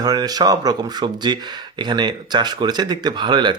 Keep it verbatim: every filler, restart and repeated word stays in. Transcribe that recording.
ধরনের সব রকম সবজি এখানে চাষ করেছে, দেখতে ভালোই লাগছে।